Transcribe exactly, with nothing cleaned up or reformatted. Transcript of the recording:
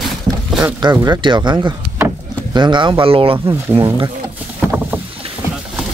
Cái cũng rất chiều kháng cơ. Lên cái ba lô là cũng mong cái.